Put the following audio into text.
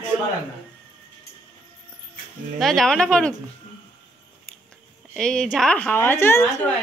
না, জামাটা পরুক। এই যা হাওয়া চলছে।